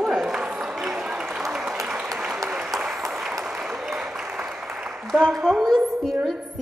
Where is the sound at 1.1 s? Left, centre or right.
Centre.